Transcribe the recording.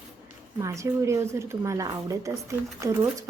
माझे व्हिडिओ जर तुम्हाला आवडत असतील तर रोज.